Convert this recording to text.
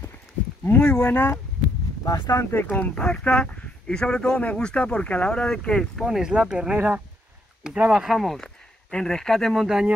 Muy buena, bastante compacta y sobre todo me gusta porque a la hora de que pones la pernera y trabajamos en rescate en montaña.